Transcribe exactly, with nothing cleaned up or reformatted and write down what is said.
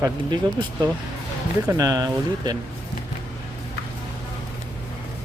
Pag hindi ko gusto, hindi ko na ulitin.